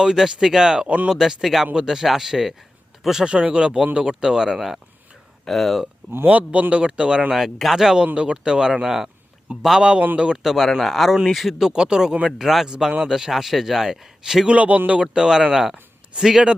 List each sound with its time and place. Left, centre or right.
0.0 s speech: centre
1.1 s speech: centre
3.2 s speech: centre
6.2 s speech: right
7.3 s speech: centre
8.0 s speech: right
9.5 s speech: right
10.4 s speech: centre
12.4 s speech: centre
12.6 s speech: centre
14.4 s speech: right
15.0 s speech: centre